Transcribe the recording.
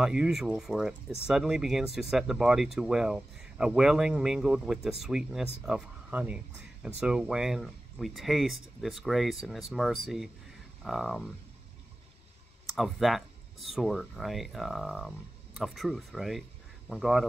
Usual for it, it suddenly begins to set the body to well, a welling mingled with the sweetness of honey. And so when we taste this grace and this mercy of that sort, right, of truth, right, when God